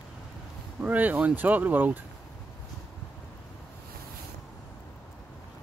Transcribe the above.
Right on top of the world.